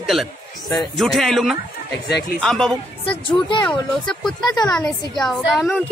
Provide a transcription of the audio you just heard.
गलत सर झूठे हैं लोग ना? एग्जैक्टली। आप बाबू? सर झूठे हैं वो लोग। सब पुतला जलाने से क्या होगा? हमें उनकी।